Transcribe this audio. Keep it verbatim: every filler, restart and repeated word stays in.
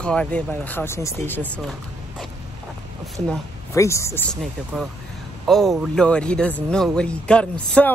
Car there by the Gautrain station, so I'm finna race this nigga, bro. Oh Lord, he doesn't know what he got himself.